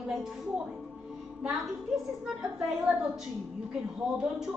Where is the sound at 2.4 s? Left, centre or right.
Right.